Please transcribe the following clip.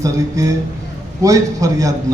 તરીકે કોઈ જ ફરિયાદ.